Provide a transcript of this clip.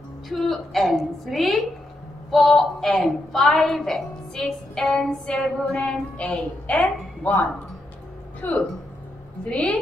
2 and 3, 4 and 5 and 6 and 7 and 8 and 1, 2, 3.